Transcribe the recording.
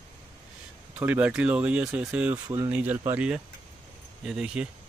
थोड़ी battery low हो गई है, इसे फुल नहीं जल पा रही है। ये देखिए।